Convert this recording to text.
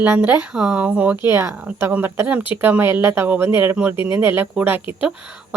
ಇಲ್ಲಾಂದರೆ ಹೋಗಿ ತೊಗೊಂಬರ್ತಾರೆ. ನಮ್ಮ ಚಿಕ್ಕಮ್ಮ ಎಲ್ಲ ತೊಗೊಬಂದು 2-3 ದಿನದಿಂದ ಎಲ್ಲ ಕೂಡಾಕಿತ್ತು.